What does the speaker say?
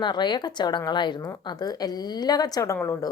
നിറയെ കച്ചവടങ്ങളായിരുന്നു. അത് എല്ലാ കച്ചവടങ്ങളും ഉണ്ട്.